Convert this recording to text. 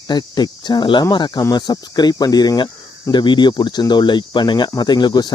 Tech சேனலை மறக்காமல் subscribe பண்ணிடுங்க. இந்த வீடியோ பிடிச்சிருந்தா லைக் பண்ணுங்கள், மற்றவங்களுக்கும்.